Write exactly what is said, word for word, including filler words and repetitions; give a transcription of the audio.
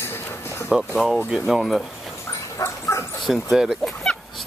Pup dog getting on the synthetic.